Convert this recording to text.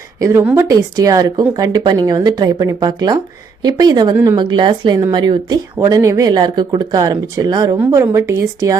இது ரொம்ப டேஸ்டியாக இருக்கும். கண்டிப்பாக நீங்கள் வந்து ட்ரை பண்ணி பார்க்கலாம். இப்போ இதை வந்து நம்ம கிளாஸில் இந்த மாதிரி ஊற்றி உடனேவே எல்லாருக்கும் கொடுக்க ஆரம்பிச்சிடலாம். ரொம்ப ரொம்ப டேஸ்டியாக.